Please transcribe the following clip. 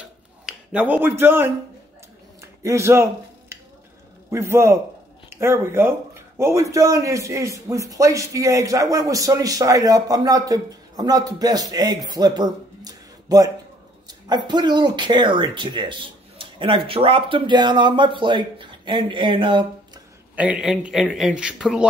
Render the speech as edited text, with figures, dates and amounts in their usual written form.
Now what we've done is there we go. What we've done is we've placed the eggs. I went with sunny side up. I'm not the best egg flipper, but I've put a little care into this, and I've dropped them down on my plate and put a